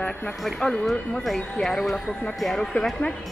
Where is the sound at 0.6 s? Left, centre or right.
Centre.